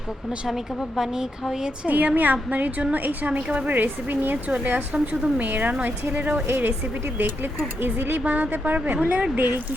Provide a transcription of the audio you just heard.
কখনো স্বামী কাবাব বানিয়ে খাওয়িয়েছে? জি, আমি আপনারই জন্য এই স্বামী কাবাবের রেসিপি নিয়ে চলে আসলাম। শুধু মেয়েরা নয়, ছেলেরাও এই রেসিপিটি দেখলে খুব ইজিলি বানাতে পারবেন। তাহলে আর দেরি।